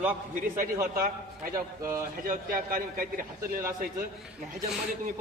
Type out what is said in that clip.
Lock हिरीसाठी होता. ह्याच्या त्या कालीन काहीतरी हातरलेलं असायचं आणि ह्याच्यामध्ये तुम्ही.